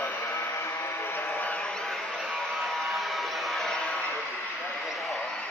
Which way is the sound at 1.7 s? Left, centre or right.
Centre.